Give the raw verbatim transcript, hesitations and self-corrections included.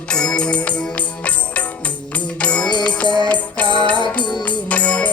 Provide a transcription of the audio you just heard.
ಈ ದೇಶಕ್ಕಾಗಿ.